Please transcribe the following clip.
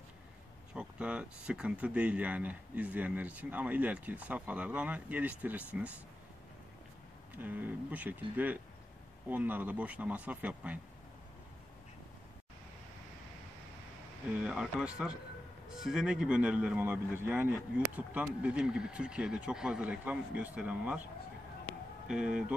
Çok da sıkıntı değil yani izleyenler için ama ileriki safhalarda onu geliştirirsiniz. Bu şekilde onlara da boşuna masraf yapmayın. Arkadaşlar size ne gibi önerilerim olabilir? Yani YouTube'dan dediğim gibi Türkiye'de çok fazla reklam gösteren var.